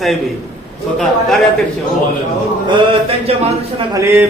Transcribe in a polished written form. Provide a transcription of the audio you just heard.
साहेब आहे, स्वतः कार्याध्यक्ष हो. तर त्यांच्या मार्गदर्शनाखाली.